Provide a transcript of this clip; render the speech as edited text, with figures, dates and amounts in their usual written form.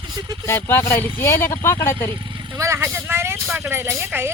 काय पाकडायलीच यायला का पाकडाय तरी? मला हाजत नाही रे पाकडायला. हे काय?